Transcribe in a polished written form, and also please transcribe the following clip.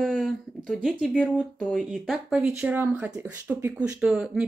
То дети берут, то и так по вечерам, хотя, что пеку, что не.